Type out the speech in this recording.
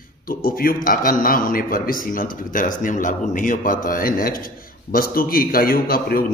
तो उपयुक्त आकार ना होने पर भी सीमांत उपयोगिता ह्रास नियम लागू नहीं हो पाता है। नेक्स्ट, वस्तु की इकाइयों का प्रयोग।